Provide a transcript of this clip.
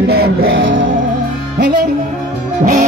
Ọlọ́run.